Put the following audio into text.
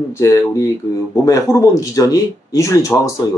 이제 우리 그 몸의 호르몬 기전이 인슐린 저항성이거든요.